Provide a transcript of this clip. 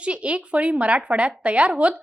एक फळी मराठवाड्यात तयार होत.